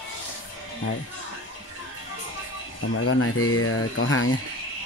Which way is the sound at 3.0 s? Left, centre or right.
Left.